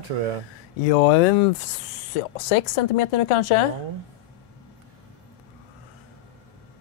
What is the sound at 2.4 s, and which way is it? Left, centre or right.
Speech, left.